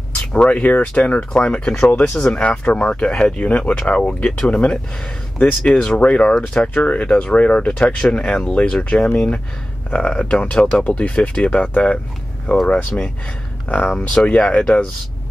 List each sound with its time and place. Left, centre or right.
0.1 s speech: left